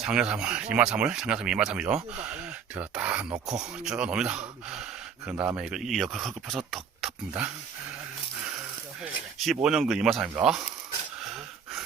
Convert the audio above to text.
장려삼을, 이마삼을, 장려삼이 이마삼이죠. 제가 딱 놓고 쭉 놓습니다. 그런 다음에 이걸 이렇게 흙을 퍼서 덮습니다. 15년근 이마삼입니다.